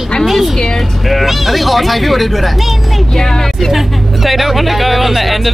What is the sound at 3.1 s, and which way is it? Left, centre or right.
Speech, centre.